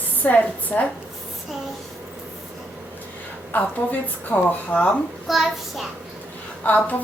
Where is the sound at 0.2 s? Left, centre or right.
Left.